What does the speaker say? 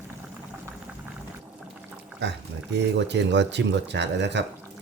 อ่ะเมื่อกี้ก็เชนก็ชิมรสชาติแล้วนะครับ